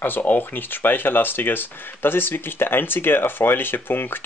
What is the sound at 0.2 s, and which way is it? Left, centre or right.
Speech, left.